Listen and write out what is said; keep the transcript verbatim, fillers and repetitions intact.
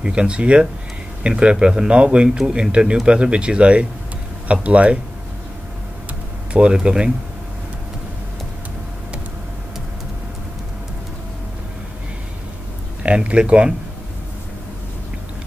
You can see here incorrect password. Now going to enter new password, which is I apply for recovering, and click on.